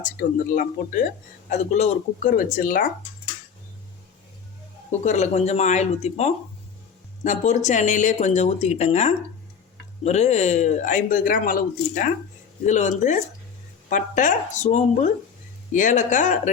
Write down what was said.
வச்சுட்டு வந்துடலாம். போட்டு அதுக்குள்ளே ஒரு குக்கர் வச்சிடலாம். குக்கரில் கொஞ்சமாக ஆயில் ஊற்றிப்போம். நான் பொரிச்ச எண்ணெயிலே கொஞ்சம் ஊற்றிக்கிட்டேங்க. ஒரு 50 கிராம் அளவு ஊற்றிக்கிட்டேன். இதில் வந்து பட்டை, சோம்பு, ஏலக்காய்.